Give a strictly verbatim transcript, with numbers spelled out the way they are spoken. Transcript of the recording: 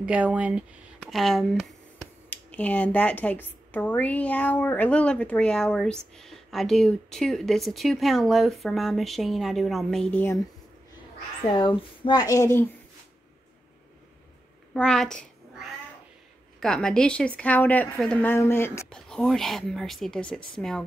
going. Um, and that takes three hours, a little over three hours. I do two, it's a two pound loaf for my machine. I do it on medium. So, right, Eddie? Right. Got my dishes caught up for the moment. But Lord have mercy, does it smell